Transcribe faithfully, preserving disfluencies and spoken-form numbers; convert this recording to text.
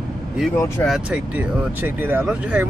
You gonna try to take that, uh, check that out. Let's just hey.